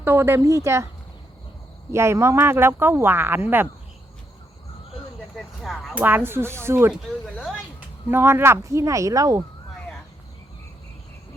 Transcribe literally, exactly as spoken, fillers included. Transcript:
โตเต็มที่จะใหญ่มากๆ แล้วก็หวานแบบ ตื่นกันแต่เช้า หวานสุด ตื่นกันเลย ๆ นอนหลับที่ไหนเล่า ทำไมอ่ะ